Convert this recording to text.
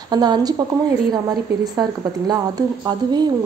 அந்த 5 பக்கமும் எரியிற மாதிரி பெருசாக இருக்குது பார்த்தீங்களா, அதுவே.